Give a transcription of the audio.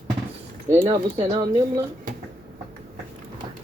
Reyna, bu seni anlıyor mu lan?